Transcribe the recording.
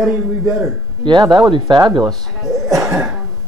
That'd be better. Yeah, that would be fabulous.